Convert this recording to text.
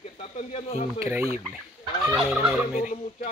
Increíble. Mire, mire, mire, mire.